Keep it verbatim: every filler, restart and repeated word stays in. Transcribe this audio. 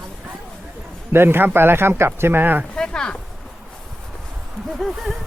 เดินข้ามไปแล้วข้ามกลับใช่ไหม ใช่ค่ะ